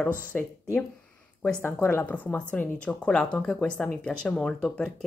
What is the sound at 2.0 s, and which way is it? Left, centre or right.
Speech, left.